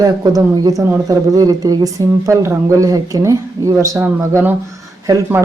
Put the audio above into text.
ಹಾಕೋದು ಮುಗೀತು. ನೋಡ್ತಾ ಇರ್ಬೋದು, ಈ ರೀತಿಯಾಗಿ ಸಿಂಪಲ್ ರಂಗೋಲಿ ಹಾಕಿನಿ. ಈ ವರ್ಷ ನನ್ನ ಮಗನು ಹೆಲ್ಪ್.